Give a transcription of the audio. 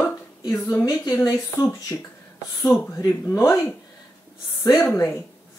Изумительный супчик. Суп грибной, сырный.